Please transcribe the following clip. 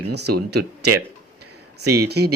0.7 4 ที่